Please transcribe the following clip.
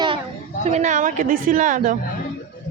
তুমি না আমাকে দিছিলা, দাও।